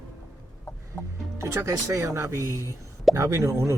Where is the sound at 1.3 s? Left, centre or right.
Right.